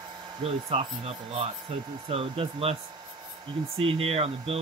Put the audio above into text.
Really soften it up a lot. So it does less. You can see here on the bill